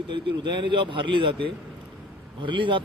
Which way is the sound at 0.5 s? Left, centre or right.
Right.